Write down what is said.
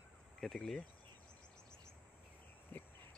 खेती के लिए।